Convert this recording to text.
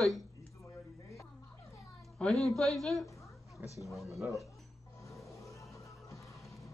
Oh, he ain't played yet? This is warming up.